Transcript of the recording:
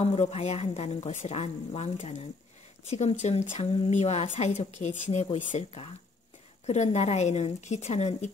마음으로 봐야 한다는 것을 안 왕자는 지금쯤 장미와 사이좋게 지내고 있을까? 그런 나라에는 귀찮은.